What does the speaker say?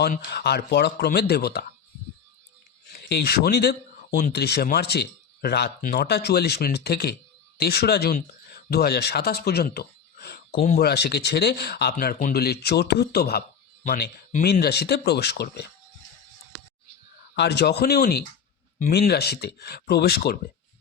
আর পরাক্রমের দেবতা। এই শনিদেব 29শে মার্চে রাত 9টা 44 মিনিট থেকে 3রা জুন 2027 পর্যন্ত কুম্ভ রাশিকে ছেড়ে আপনার কুণ্ডলীর চতুর্থ ভাব মানে মীন রাশিতে প্রবেশ করবে। আর যখনই উনি মীন রাশিতে প্রবেশ করবে,